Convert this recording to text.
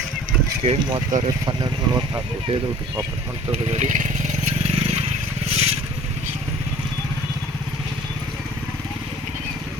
K 36 F 1244 Devadutt operate ಮಾಡ್ತದೆ ಗಾಡಿ.